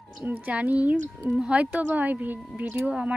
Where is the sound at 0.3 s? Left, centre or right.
Right.